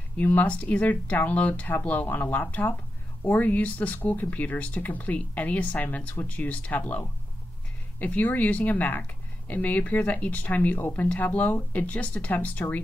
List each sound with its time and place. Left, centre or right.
0.2 s speech: left